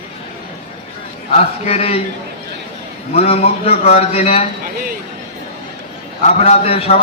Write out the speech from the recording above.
আজকের এই মনোমুগ্ধকর দিনে আপনাদের সবাই।